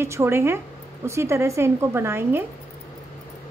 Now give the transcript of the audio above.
छोड़े हैं उसी तरह से इनको बनाएंगे।